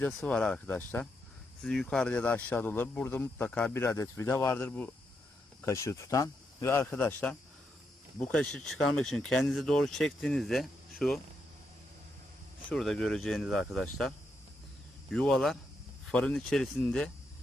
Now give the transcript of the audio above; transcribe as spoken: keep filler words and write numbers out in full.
Vidası var arkadaşlar. Sizin yukarıda ya da aşağıda olabilir. Burada mutlaka bir adet vida vardır bu kaşığı tutan. Ve arkadaşlar, bu kaşığı çıkarmak için kendinize doğru çektiğinizde şu şurada göreceğiniz arkadaşlar yuvalar farın içerisinde.